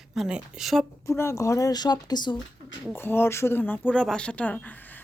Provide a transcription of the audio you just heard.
মানে সব পুরা ঘরের সব কিছু, ঘর শুধু না পুরা বাসাটা।